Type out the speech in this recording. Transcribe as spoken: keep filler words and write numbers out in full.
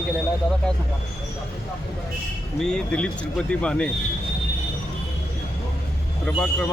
केलेला आहे. दादा, काय सांगा? मी दिलीप श्रीपती माने, प्रभाग क्रमांक.